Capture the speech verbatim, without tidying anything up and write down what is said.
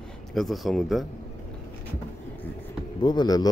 איזה חמודה. בובלה, לא.